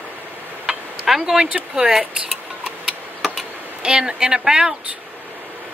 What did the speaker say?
I'm going to put in about